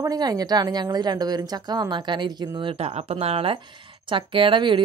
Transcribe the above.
പണി കഴിഞ്ഞിട്ടാണ് ഞങ്ങൾ രണ്ടുപേരും ചക്ക നന്നാക്കാനിരിക്കുന്നത് കേട്ടോ. അപ്പം നാളെ ചക്കയുടെ വീഡിയോ.